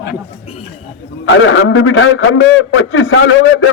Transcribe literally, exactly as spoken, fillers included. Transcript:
अरे, हम भी बिठाए खंबे, पच्चीस साल हो गए।